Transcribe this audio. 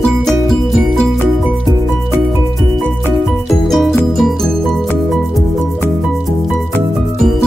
(no speech)